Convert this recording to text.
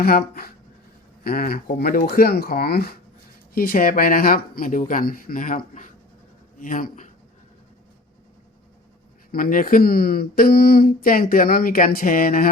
นะครับ ผมมาดูเครื่องของ ที่แชร์ไปนะครับ มาดูกันนะครับ นี่ครับ มันจะขึ้นตึ้งแจ้งเตือนว่ามีการแชร์นะครั